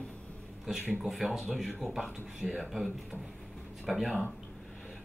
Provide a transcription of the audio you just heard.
Quand je fais une conférence, je cours partout. C'est pas bien, hein.